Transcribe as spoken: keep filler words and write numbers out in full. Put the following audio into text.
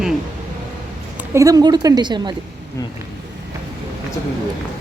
एकदम गुड कंडिशनमध्ये. हिचं पण घेऊया.